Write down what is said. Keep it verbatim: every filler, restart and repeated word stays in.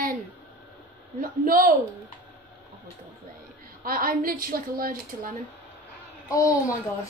No, no! Oh my god, mate. I, I'm literally like allergic to lemon. Oh my god.